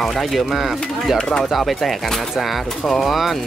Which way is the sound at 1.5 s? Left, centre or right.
Centre.